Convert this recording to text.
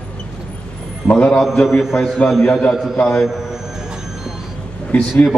मगर अब जब ये फैसला लिया जा चुका है, इसलिए।